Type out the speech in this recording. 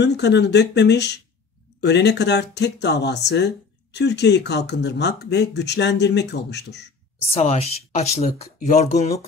Kanını dökmemiş, ölene kadar tek davası Türkiye'yi kalkındırmak ve güçlendirmek olmuştur. Savaş, açlık, yorgunluk.